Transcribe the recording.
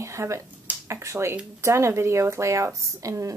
Haven't actually done a video with layouts in